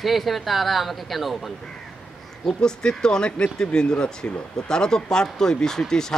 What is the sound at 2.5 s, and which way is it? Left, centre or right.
Speech, centre.